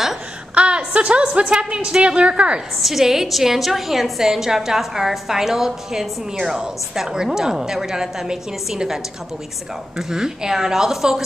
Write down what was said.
So tell us what's happening today at Lyric Arts. Today, Jan Johansson dropped off our final kids murals that were done at the Making a Scene event a couple weeks ago. And all the focus